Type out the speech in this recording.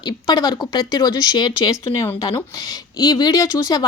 ఇప్పటి వరకు ప్రతిరోజు షేర్ చేస్తూనే ఉంటాను. ఈ వీడియో చూసే.